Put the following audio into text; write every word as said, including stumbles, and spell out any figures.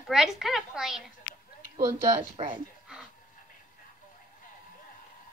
Bread is kind of plain. Well, duh, it's bread.